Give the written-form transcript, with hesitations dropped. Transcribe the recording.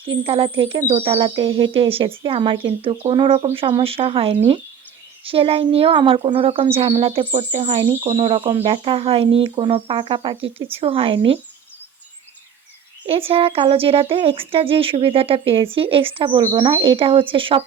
তিনতলা থেকে দোতলাতে হেঁটে এসেছি, আমার কিন্তু কোনো রকম সমস্যা হয়নি। সেলাই নিয়েও আমার কোনো রকম ঝামেলাতে পড়তে হয়নি, কোনো রকম ব্যথা হয়নি, কোনো পাকাপাকি কিছু হয়নি। এছাড়া কালোজিরাতে এক্সট্রা যে সুবিধাটা পেয়েছি, এক্সট্রা বলবো না, এটা হচ্ছে সব।